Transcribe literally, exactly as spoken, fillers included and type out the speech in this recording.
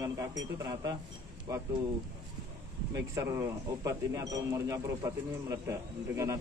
Kaki itu ternyata waktu mixer obat ini atau menyampur obat ini meledak dengan.